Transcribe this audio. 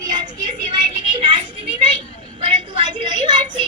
રાજકીય સેવા એટલે કઈ રાજનીતિ નહીં, પરંતુ આજે રવિવાર છે.